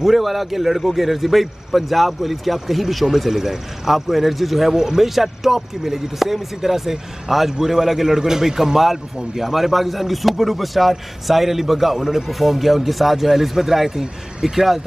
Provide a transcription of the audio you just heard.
बूरेवाला के लड़कों की एनर्जी, भाई पंजाब कॉलेज के आप कहीं भी शो में चले जाएं, आपको एनर्जी जो है वो हमेशा टॉप की मिलेगी। तो सेम इसी तरह से आज बूरेवाला के लड़कों ने भाई कमाल परफॉर्म किया। हमारे पाकिस्तान की super duper star Sahir Ali Bagga, उन्होंने परफॉर्म किया। उनके साथ जो है एलिजाबेथ राय थी, इकरा।